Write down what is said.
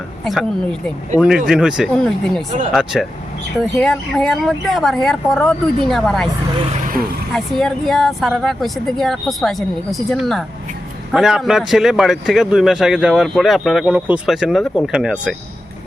আজকে 19 দিন। 19 দিন হয়েছে। 19 দিন হয়েছে। আচ্ছা। তো হেয়ার মধ্যে আবার হেয়ার পরও 2 দিন আবার আইসি। আইসি আর গিয়া স্যারেরা কইছে যে গিয়া খোঁজ পাইছেন নি, কইছে যে না। মানে আপনার ছেলে বাড়ির থেকে 2 মাস আগে যাওয়ার পরে আপনারা কোনো খোঁজ পাইছেন না যে কোনখানে আছে?